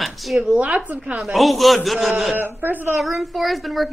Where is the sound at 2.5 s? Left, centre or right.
Right.